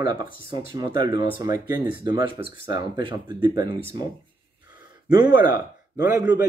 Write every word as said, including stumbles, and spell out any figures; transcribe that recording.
La partie sentimentale de Vincent Macaigne, et c'est dommage parce que ça empêche un peu d'épanouissement. Donc voilà, dans la globalité.